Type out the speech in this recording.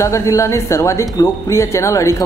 મહીસાગર જિલ્લાની સર્વાધિક લોકપ્રિય ચેનલ અડીખમ.